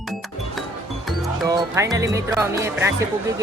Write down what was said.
તો ફાઇનલી મિત્રો, અમે પ્રાંસી પૂગી.